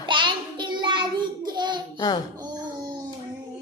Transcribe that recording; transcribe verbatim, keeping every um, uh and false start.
Pant ಇಲ್ಲ ಅದಕ್ಕೆ. ಹಾಂ.